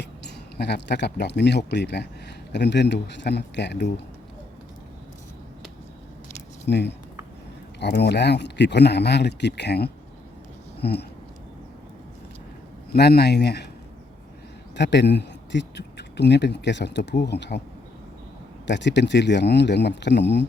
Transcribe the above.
นะครับถ้ากับดอกนี้มี6กลีบแล้ว แล้วเพื่อนๆดูถ้ามาแกะดู นี่ ออกไปหมดแล้วกลีบเขาหนามากเลยกลีบแข็ง ด้านในเนี่ย ถ้าเป็นที่ตรงนี้เป็นเกสรตัวผู้ของเขา แต่ที่เป็นสีเหลืองเหลืองแบบขนม